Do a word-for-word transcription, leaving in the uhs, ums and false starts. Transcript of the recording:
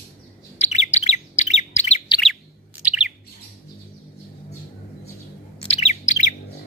(no speech)